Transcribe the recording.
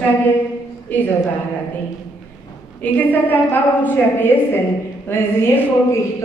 Všade i zo záhrady. I keď sa tá pavúčia pieseň len z niekoľkých